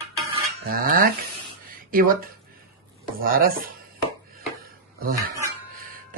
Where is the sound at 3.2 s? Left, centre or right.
Right.